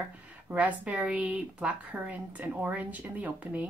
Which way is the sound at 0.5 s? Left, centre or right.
Right.